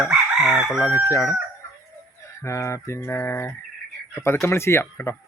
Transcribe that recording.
കൊള്ളാൻ നിൽക്കുകയാണ്. പിന്നെ പതുക്കെ നമ്മൾ ചെയ്യാം കേട്ടോ.